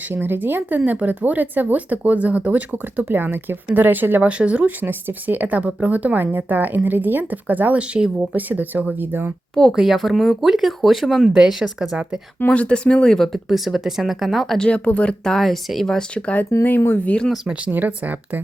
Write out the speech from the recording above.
Інгредієнти не перетворяться в ось таку от заготовочку картопляників. До речі, для вашої зручності всі етапи приготування та інгредієнти вказала ще й в описі до цього відео. Поки я формую кульки, хочу вам дещо сказати. Можете сміливо підписуватися на канал, адже я повертаюся і вас чекають неймовірно смачні рецепти.